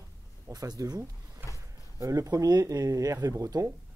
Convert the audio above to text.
En face de vous. Le premier est Hervé Breton.